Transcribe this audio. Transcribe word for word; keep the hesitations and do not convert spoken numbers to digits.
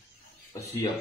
Siap.